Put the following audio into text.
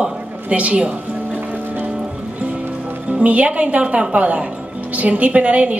Desio. Milaka intaur taupada, sentipenaren.